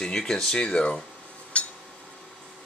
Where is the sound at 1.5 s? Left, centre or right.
Left.